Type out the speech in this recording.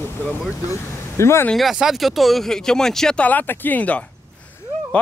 Pelo amor de Deus. E, mano, engraçado que eu mantinha a tua lata aqui ainda, ó.